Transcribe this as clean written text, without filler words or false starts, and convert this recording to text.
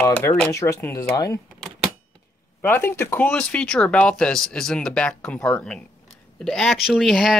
Very interesting design. But I think the coolest feature about this is in the back compartment. It actually has